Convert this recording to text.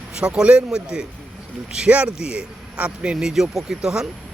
সকলের মধ্যে শেয়ার দিয়ে আপনি নিজে উপকৃত হন।